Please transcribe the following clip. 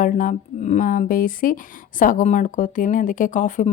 ಬೇಯಿಸಿ ಸಾಗು ಮಾಡ್ಕೋತೀನಿ. ಅದಕ್ಕೆ ಕಾಫಿ.